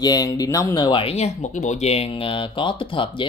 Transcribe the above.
Dàn Denon N7 nha, một cái bộ dàn có tích hợp dải.